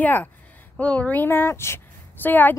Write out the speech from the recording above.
Yeah, a little rematch. So yeah, I